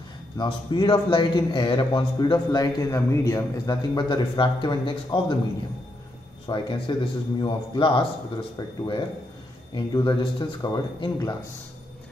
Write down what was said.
Now speed of light in air upon speed of light in a medium is nothing but the refractive index of the medium. So I can say this is mu of glass with respect to air into the distance covered in glass.